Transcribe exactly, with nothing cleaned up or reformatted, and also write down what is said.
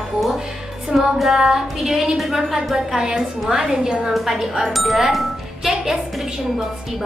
Aku. Semoga video ini bermanfaat buat kalian semua dan jangan lupa di order. Cek description box di bawah.